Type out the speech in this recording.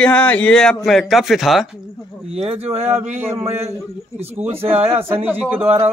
यहाँ ये आप कब से था? ये जो है अभी मैं स्कूल से आया, सनी जी के द्वारा।